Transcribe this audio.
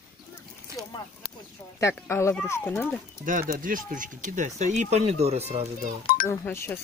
Все, ма, закончила. Так, а лаврушку надо? Да, две штучки кидай. И помидоры сразу давай. Ага, сейчас.